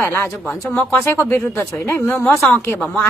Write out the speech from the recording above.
आज भन्छु, म कसैको विरुद्ध छुइनँ। मसँग के भयो, म।